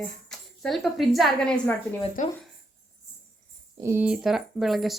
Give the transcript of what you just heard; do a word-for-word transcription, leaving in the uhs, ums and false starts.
ಸ್ವಲ್ಪ fridge organise ಮಾಡ್ತೀನಿ ಇವತ್ತು. ಈ ಥರ ಬೆಳಗ್ಗೆ.